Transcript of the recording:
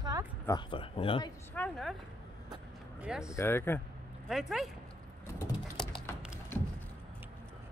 Gaat. Achter, ja. Een beetje schuiner. Yes. Even kijken. 1, 2.